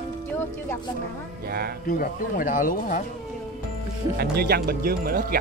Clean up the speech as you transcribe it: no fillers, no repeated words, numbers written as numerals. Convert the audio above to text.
Chưa gặp lần nào hết. Dạ. Chưa gặp chú ngoài đời luôn hả? Hình như dân Bình Dương mình ít gặp.